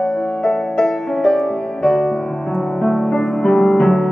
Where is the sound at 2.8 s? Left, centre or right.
Centre.